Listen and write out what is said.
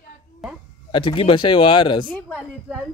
Ati Giba shai wa aras. Gibu.